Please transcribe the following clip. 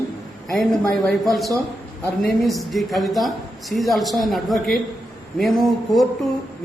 And my wife also, her name is G Kavitha, she also an advocate. మేము court.